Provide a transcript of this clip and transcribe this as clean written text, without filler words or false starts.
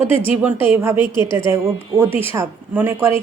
ওদের জীবনটা এভাবেই কেটে যায়। অদিশাব মনে করে।